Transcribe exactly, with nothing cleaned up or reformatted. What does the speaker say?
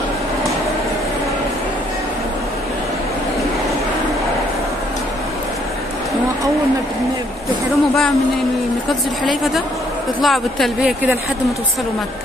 أول ما بتحرموا بقى من الميقات ذو الحليفة ده تطلعوا بالتلبية كده لحد ما توصلوا مكة.